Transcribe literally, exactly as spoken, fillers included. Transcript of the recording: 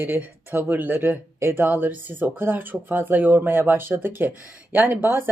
Tavırları, edaları sizi o kadar çok fazla yormaya başladı ki. Yani bazen